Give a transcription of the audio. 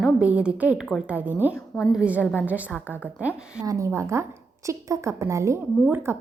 ಬೇಯೋದಕ್ಕೆ ಇಟ್ಕೊಳ್ತಾ ಇದ್ದೀನಿ. ಒಂದು ವಿಷಲ್ ಬಂದರೆ ಸಾಕಾಗುತ್ತೆ. ನಾನಿವಾಗ ಚಿಕ್ಕ ಕಪ್ನಲ್ಲಿ 3 ಕಪ್.